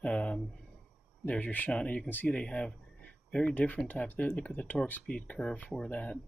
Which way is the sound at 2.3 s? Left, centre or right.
Left.